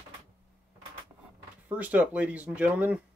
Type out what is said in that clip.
First up, ladies and gentlemen,